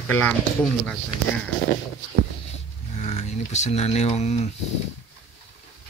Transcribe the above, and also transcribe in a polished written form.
Ke Lampung katanya. Nah, ini pesenannya wong.